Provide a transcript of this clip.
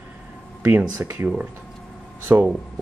Pin secured. So.